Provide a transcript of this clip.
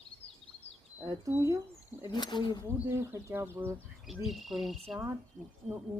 Тую, в якої буде хоча б від корінця, ну,